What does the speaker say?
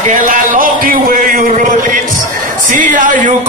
Girl, I love the way you roll it. See how you.